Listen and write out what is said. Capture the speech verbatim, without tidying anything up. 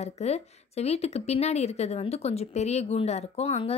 இருக்குது. ஸோ வீட்டுக்கு பின்னாடி இருக்கிறது வந்து கொஞ்சம் பெரிய கூண்டாக இருக்கும். அங்கே.